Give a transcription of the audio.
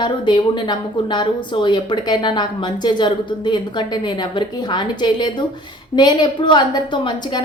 దేవుణ్ణి నమ్ముకున్నారు. సో ఎప్పటికైనా నాకు మంచే జరుగుతుంది, ఎందుకంటే నేను ఎవరికీ హాని చేయలేదు, నేను ఎప్పుడూ అందరితో మంచిగానే.